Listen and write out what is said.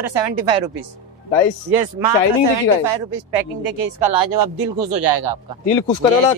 75 rupees. Guys yes, shining देखिए 75 rupees. Packing देखिए इसका लाजवाब, दिल खुश हो जाएगा आपका। दिल खुश करने वाला।